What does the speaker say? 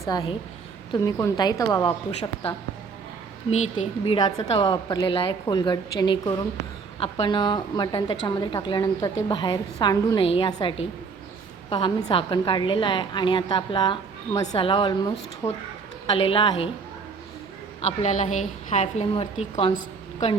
आहे. तुम्ही कोणताही तवा वापरू शकता. मी इथे बिडाचा तवा वापरलेला आहे खोलगट, जेणेकरून आपण मटण त्याच्यामध्ये टाकल्यानंतर ते बाहेर सांडू नये यासाठी. पहा, मी झाकण काढलेलं आहे आणि आता आपला मसाला ऑलमोस्ट होत आलेला आहे. आपल्याला हे हाय फ्लेमवरती.